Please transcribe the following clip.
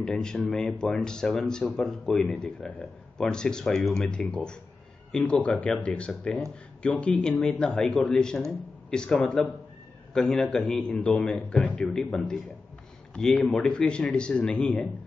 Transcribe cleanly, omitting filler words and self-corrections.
Intention में 0.7 से ऊपर कोई नहीं दिख रहा है, 0.65 you may think of. इनको करके आप देख सकते हैं, क्योंकि इनमें इतना हाई कोरिलेशन है, इसका मतलब कहीं ना कहीं इन दो में कनेक्टिविटी बनती है। ये मॉडिफिकेशन इंडिसेस नहीं है।